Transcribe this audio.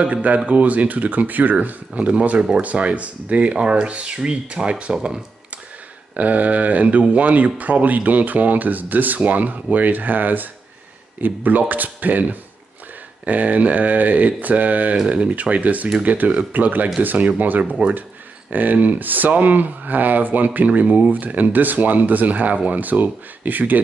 That goes into the computer on the motherboard side. There are three types of them. And the one you probably don't want is this one, where it has a blocked pin. And let me try this. You get a plug like this on your motherboard. And some have one pin removed, and this one doesn't have one. So if you get